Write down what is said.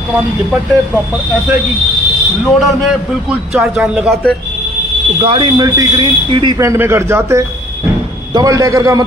कमानी के पट्टे प्रॉपर ऐसे कि लोडर में बिल्कुल चार चांद लगाते। तो गाड़ी मिल्टी green ED paint में कर जाते। डबल डेकर का।